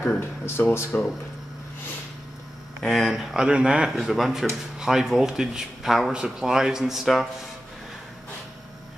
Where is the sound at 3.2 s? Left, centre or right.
Centre.